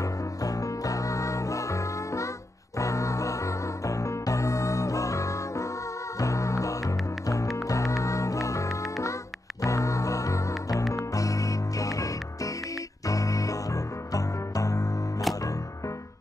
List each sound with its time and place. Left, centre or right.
0.0 s music: left